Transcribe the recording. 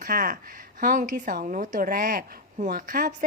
ค่ะ ห้องที่ 2 โน้ตตัวแรก หัวคาบเส้น